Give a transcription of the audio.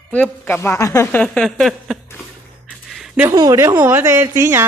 ปึ๊บกลับมา เดี๋ยวหูว่าจะเฮ็ดสีหยัง